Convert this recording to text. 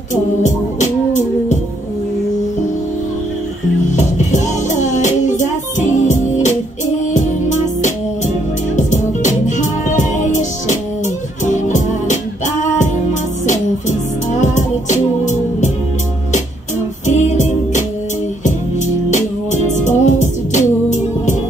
Go. Colors I see within myself, smoking high shelf. I'm by myself in solitude. I'm feeling good, doing what I'm supposed to do.